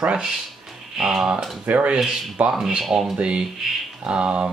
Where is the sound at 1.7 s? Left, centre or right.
Right.